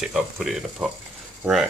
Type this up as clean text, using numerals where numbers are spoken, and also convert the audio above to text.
I'll put it in a pot. Right.